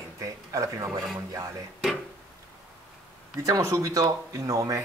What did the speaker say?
Alla Prima Guerra Mondiale. Diciamo subito il nome.